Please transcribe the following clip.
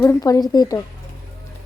പണിയെടുത്ത് കേട്ടോ.